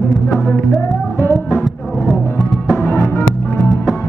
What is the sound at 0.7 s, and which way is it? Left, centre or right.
Music, left.